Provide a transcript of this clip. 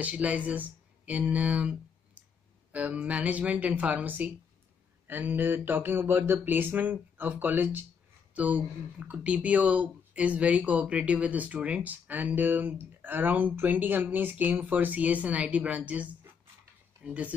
Specializes in management and pharmacy. And talking about the placement of college, so TPO is very cooperative with the students, and around 20 companies came for CS and IT branches. And this